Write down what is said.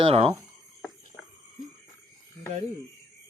ആണോ?